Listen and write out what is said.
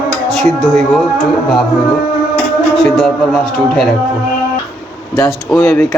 সিদ্ধ হইব, একটু ভাপ হইব। সিদ্ধ হওয়ার পর মাছটা উঠাই রাখবো। জাস্ট ওইভাবে।